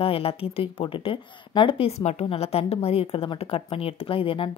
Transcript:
எல்லாத்தையும் தூக்கி போட்டுட்டு நடு பீஸ் மட்டும் நல்லா தண்டு மாதிரி இருக்கிறத மட்டும் கட் பண்ணி எடுத்துக்கலாம். இது என்னென்னு.